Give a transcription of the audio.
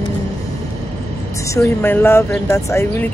To show him my love and that I really